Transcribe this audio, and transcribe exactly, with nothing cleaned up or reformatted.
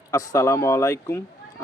আসসালামু আলাইকুম।